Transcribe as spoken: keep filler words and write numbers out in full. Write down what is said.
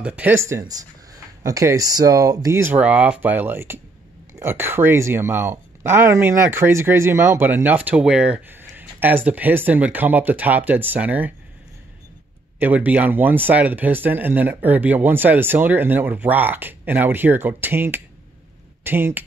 The pistons. Okay, so these were off by like a crazy amount. I don't mean not crazy, crazy amount, but enough to where as the piston would come up the top dead center, it would be on one side of the piston and then, or it'd be on one side of the cylinder, and then it would rock. And I would hear it go tink, tink.